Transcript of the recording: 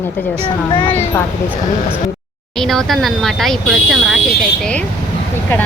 అయితే చేస్తున్నాం అనమాట. కాఫీ తీసుకొని ఇంకా 9 అవుతుంది అనమాట. ఇప్పుడు వచ్చాం రాఖీలకి అయితే. ఇక్కడ.